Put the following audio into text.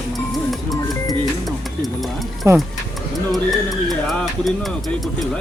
ನಮ್ಮ ಹೆಸರು ಮಾಡಿದ ಕುರಿಯನ್ನು ನಾವು ಕಟ್ಟಿದ್ದಲ್ಲ. ಇನ್ನೂವರೆಗೆ ನಮಗೆ ಯಾವ ಕುರಿನೂ ಕೈ ಕೊಟ್ಟಿಲ್ಲ.